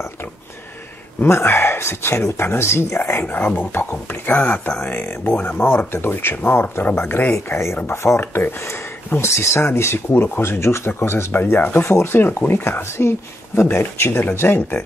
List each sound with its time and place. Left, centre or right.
1.2 s speech: left
7.4 s speech: left
8.2 s speech: left